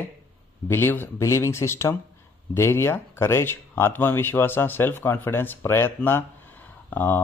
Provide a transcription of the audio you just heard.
Believing system, ಧೈರ್ಯ, courage, ಆತ್ಮವಿಶ್ವಾಸ, self confidence, ಪ್ರಯತ್ನ.